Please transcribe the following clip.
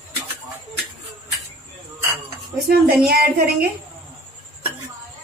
इसमें हम धनिया ऐड करेंगे।